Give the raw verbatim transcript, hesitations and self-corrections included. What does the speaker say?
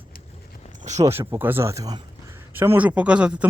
Що ще показати вам? Ще можу показати там.